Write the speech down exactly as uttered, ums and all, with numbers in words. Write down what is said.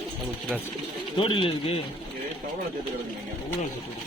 தோடியில் இருக்கு. தவறாக சேர்த்து கிடக்குங்க.